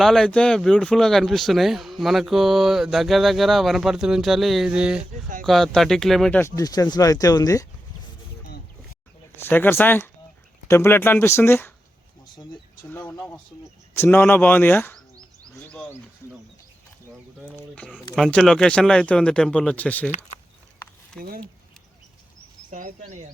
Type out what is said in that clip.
పొలాలు అయితే బ్యూటిఫుల్గా కనిపిస్తున్నాయి మనకు. దగ్గర దగ్గర వనపర్తి నుంచి ఇది ఒక 30 కిలోమీటర్స్ డిస్టెన్స్లో అయితే ఉంది. శేఖర్ సాయి, టెంపుల్ ఎట్లా అనిపిస్తుంది? వస్తుంది, చిన్నగా ఉన్నా వస్తుంది. చిన్న ఉన్నా బాగుందిగా. మంచి లొకేషన్లో అయితే ఉంది టెంపుల్ వచ్చేసి.